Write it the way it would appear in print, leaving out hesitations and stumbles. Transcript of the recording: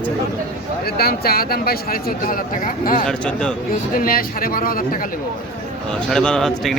এর দাম চা দাম ভাই 14,500 টাকা। হ্যাঁ। 14.5। কেউ যদি নেয় 12,500 টাকা নেবো। 12,500 টাকা।